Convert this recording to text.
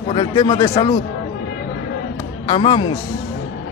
Por el tema de salud, amamos.